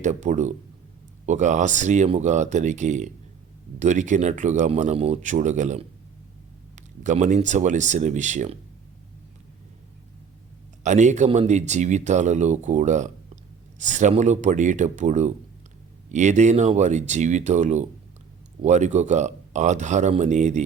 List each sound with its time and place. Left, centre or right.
0.0 s speech: right
10.8 s speech: right